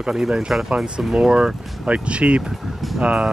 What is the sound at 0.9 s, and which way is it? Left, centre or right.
Speech, right.